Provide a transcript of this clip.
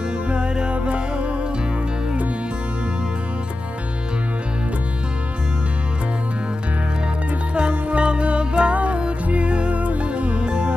Right about me. If I'm wrong about you,